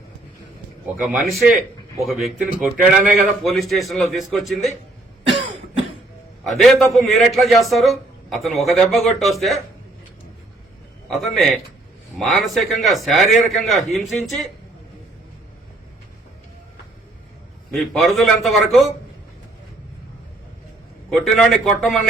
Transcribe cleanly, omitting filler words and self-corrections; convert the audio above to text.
ఒక మనిషి ఒక వ్యక్తిని కొట్టాడనే కదా పోలీస్ స్టేషన్ లో తీసుకొచ్చింది. అదే తప్పు మీరెట్లా చేస్తారు? అతను ఒక దెబ్బ కొట్టొస్తే అతన్ని మానసికంగా శారీరకంగా హింసించి మీ పరిధులు ఎంతవరకు కొట్టినాడిని కొట్టమని.